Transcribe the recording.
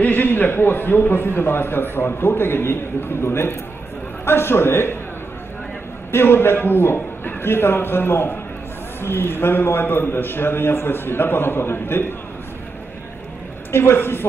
Et Génie de la Cour aussi, autre fils de Maresca Sorrento, qui a gagné le prix de Launay à Cholet. Héros de la Cour, qui est à l'entraînement, si ma mémoire est bonne, chez Adrien Foissier, n'a pas encore débuté. Et voici son